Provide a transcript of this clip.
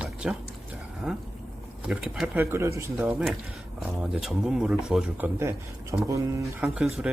맞죠? 자, 이렇게 팔팔 끓여주신 다음에 이제 전분물을 부어줄 건데, 전분 한 큰술에.